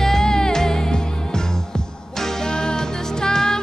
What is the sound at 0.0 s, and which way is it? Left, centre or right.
Music, centre.